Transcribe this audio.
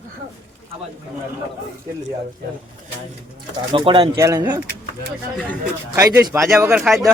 પકોડાની challenge ખાઈ જઈશ, ભાજા વગર ખાઈ.